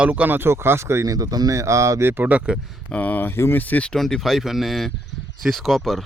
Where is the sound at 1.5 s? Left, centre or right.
Right.